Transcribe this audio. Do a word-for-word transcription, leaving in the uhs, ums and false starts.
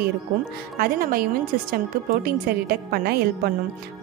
இருக்கும். அது நம்ம இம்யூன் சிஸ்டம்க்கு ப்ரோட்டீன்ஸை டிடெக்ட் பண்ண ஹெல்ப் பண்ணும்.